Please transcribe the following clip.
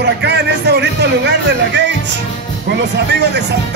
Por acá en este bonito lugar de la Gage, con los amigos de Santa.